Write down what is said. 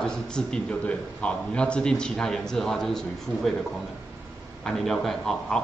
就是自定就对了。好，你要自定其他颜色的话，就是属于付费的功能。啊，你了解？好。